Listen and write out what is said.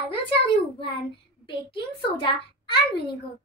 I will tell you when baking soda and vinegar.